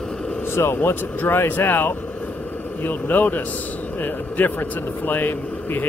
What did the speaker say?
So once it dries out, you'll notice a difference in the flame behavior.